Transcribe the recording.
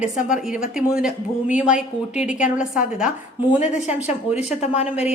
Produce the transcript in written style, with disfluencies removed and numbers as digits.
December 23-ന് ഭൂമിയുമായി കൂട്ടിയിടിക്കാനുള്ള സാധ്യത 3.1% വരെ.